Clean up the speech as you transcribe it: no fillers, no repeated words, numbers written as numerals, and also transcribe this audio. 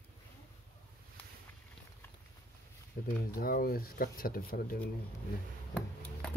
Từ từ dao cắt sạch được phát được này.